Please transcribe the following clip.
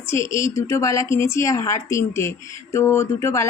এই দুটো বালা কিনেছি আর হার তিনটে। তো দুটো বালা।